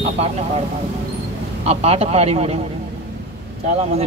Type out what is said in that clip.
ఆ పాటనే పాడతాను. ఆ పాట పాడి కూడా చాలామంది.